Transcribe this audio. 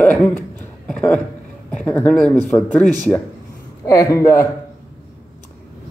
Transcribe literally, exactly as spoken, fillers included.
And her name is Patricia. And uh,